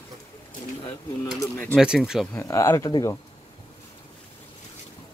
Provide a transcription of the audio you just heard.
Matching সব। হ্যাঁ, আরেকটা দিকেও।